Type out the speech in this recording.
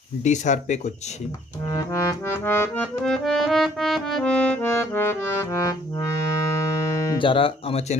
D শার্পে করছি। যারা আমার চ্যানেল।